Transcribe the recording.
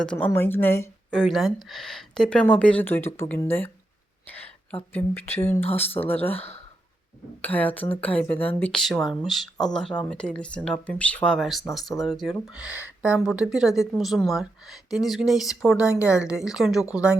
Ama yine öğlen deprem haberi duyduk bugün de. Rabbim bütün hastalara, hayatını kaybeden bir kişi varmış. Allah rahmet eylesin. Rabbim şifa versin hastalara diyorum. Ben burada bir adet muzum var. Deniz Güney spordan geldi. İlk önce okuldan.